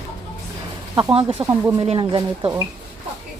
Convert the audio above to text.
Ako nga gusto kong bumili ng ganito, oh.